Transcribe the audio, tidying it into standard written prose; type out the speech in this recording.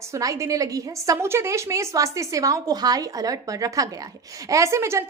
सुनाई देने लगी है। समूचे देश में स्वास्थ्य सेवाओं को हाई अलर्ट पर रखा गया है। ऐसे में जनता।